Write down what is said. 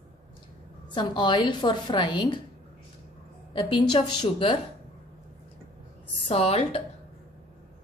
some oil for frying, a pinch of sugar, salt.